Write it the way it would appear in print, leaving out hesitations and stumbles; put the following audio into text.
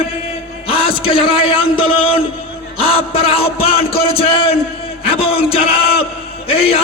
আজকে যারা এই আন্দোলন আপনারা আহ্বান করেছেন এবং যারা এই